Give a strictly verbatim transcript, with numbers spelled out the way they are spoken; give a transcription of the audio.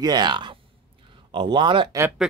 Yeah. A lot of epic.